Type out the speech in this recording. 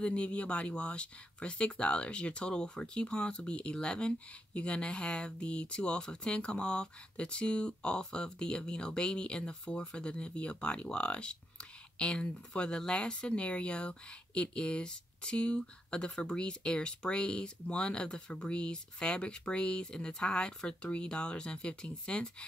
The Nivea body wash for $6. Your total for coupons will be 11. You're gonna have the 2 off of 10 come off, the 2 off of the Aveeno Baby, and the 4 for the Nivea body wash. And for the last scenario, it is 2 of the Febreze air sprays, 1 of the Febreze fabric sprays in the Tide for $3.15.